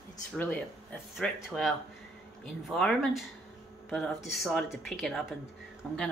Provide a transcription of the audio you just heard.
It's really a threat to our environment, but I've decided to pick it up and I'm going